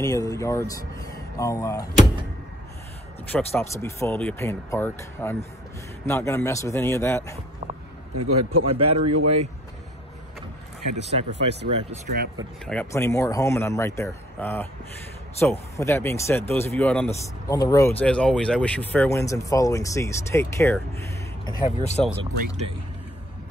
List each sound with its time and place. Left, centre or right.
0.0 s speech: centre
3.3 s speech: centre
7.6 s a sound: right
8.1 s a man's voice: right
8.6 s speech: right
9.0 s speech: right
11.9 s speech: right
12.6 s speech: centre; by 22.0 s left
22.1 s speech: centre